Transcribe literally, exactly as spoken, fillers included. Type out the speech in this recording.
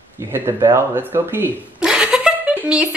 You hit the bell, let's go pee. Me.